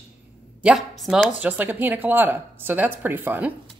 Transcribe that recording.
Yeah, smells just like a pina colada. So that's pretty fun.